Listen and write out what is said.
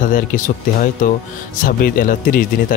আর কি চুক্তি হয়। তো 26 30 দিনই।